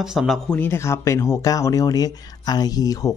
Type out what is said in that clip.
สำหรับคู่นี้นะครับเป็น Hoka One One Arahi 6